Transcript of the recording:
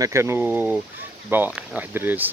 كانوا bon واحد الدري.